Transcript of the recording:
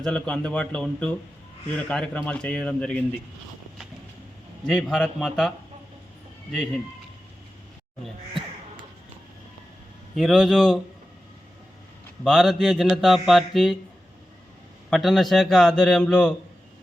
ప్రజలకు అందుబాటులో ఉంటూ వివిధ కార్యక్రమాలు చేయడం జరిగింది. జై భారత్ మాత, జై హింద్. ఈరోజు భారతీయ జనతా పార్టీ పట్టణ శాఖ ఆధ్వర్యంలో.